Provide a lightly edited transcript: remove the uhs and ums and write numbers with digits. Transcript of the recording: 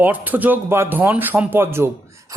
অর্থযোগ বা ধন সম্পদ যোগ।